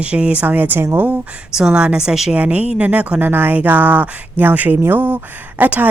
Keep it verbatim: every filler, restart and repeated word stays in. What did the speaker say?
ရှင်းရေးဆောင်ရွက်ခြင်းကိုဇွန်လနှစ်ဆယ့်ရှစ်ရက်နေ့နနက်ခုနစ်နာရီကညောင်ရွှေမြို့အထာ